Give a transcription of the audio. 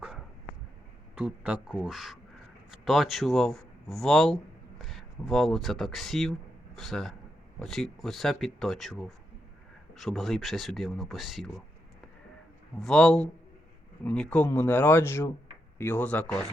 Тут також втачував вал. Вал оце так сів, все. Оце підточував, щоб глибше сюди воно посіло. Вал нікому не раджу його заказувати.